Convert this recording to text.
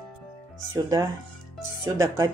Сюда, все до капельки.